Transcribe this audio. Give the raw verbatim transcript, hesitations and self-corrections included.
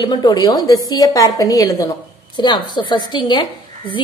எலிமெண்டோடையும் இந்த சியை பேர் பண்ணி எழுதணும், சரியா? ஸோ ஃபர்ஸ்ட் இங்க.